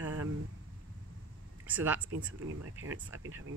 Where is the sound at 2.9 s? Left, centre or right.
Centre.